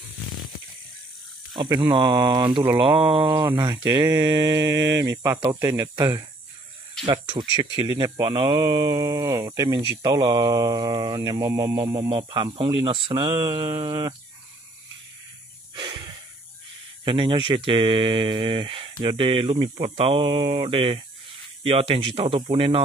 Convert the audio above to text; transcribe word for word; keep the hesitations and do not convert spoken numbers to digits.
Ở bên nó đủ lo lo nè chế mi ba tàu tên này tơ đặt thủ chiếc khí lên này bỏ nó để mình chỉ tàu là nhà mò mò mò mò mò phạm phong lên nó nữa giờ này nhớ chế giờ đây lúc mình bỏ tàu để giờ tiền chỉ tàu tôi bún nó.